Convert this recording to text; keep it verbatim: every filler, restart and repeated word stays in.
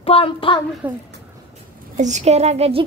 Pam, pam. Zici că era gagică.